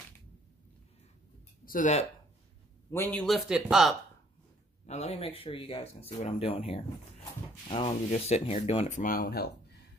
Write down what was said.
So that when you lift it up, now let me make sure you guys can see what I'm doing here. I don't want to be just sitting here doing it for my own health.